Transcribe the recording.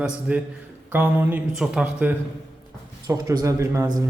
Mərtəbəsidir. Qanuni 3 otaqdır. Çox gözəl bir mənzil.